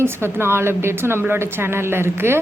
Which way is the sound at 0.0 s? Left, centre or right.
Right.